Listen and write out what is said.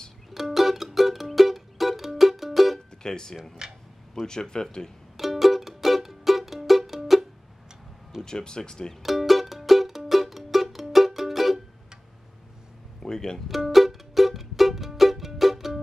The Casian. Blue chip 50. Blue chip 60. Wiegand.